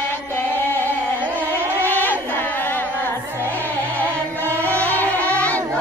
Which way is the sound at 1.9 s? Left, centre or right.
Left.